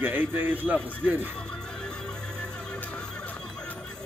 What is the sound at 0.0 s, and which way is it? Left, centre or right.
Speech, right.